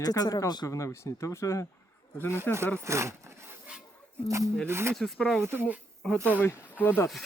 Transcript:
Яка Ти це робиш? Закалка навесні? То вже не те, зараз треба. Я люблю цю справу, тому готовий вкладатися.